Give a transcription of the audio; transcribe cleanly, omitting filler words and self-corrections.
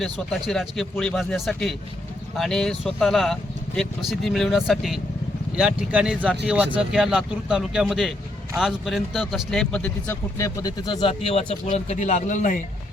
स्वतःची राजकीय पोळी भाजण्यासाठी आणि स्वतःला एक प्रसिद्धी मिळवण्यासाठी या ठिकाणी जातीयवाचक या लातूर तालुक्यामध्ये आजपर्यंत कसल्याही पद्धतीचं कुठल्याही पद्धतीचं जातीयवाचक वळण कधी लागलेलं नाही.